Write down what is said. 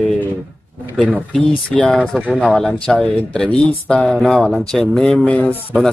de noticias, eso fue una avalancha de entrevistas, una avalancha de memes, donde.